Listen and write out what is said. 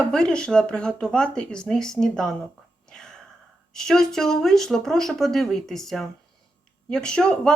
Вирішила приготувати із них сніданок. Що з цього вийшло, прошу подивитися. Якщо вам